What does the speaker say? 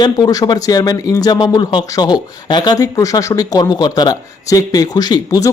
পৌরসভার চেয়ারম্যান ইনজামামুল হক সহ একাধিক প্রশাসনিক কর্মকর্তারা। চেক পেয়ে খুশি পুজো।